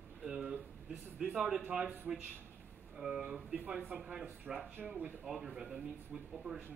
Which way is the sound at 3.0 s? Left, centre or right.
Centre.